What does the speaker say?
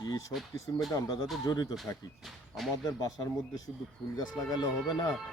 এই সব কিছুর মধ্যে আমরা যাতে জড়িত থাকি। আমাদের বাসার মধ্যে শুধু ফুল গাছ লাগালে হবে না।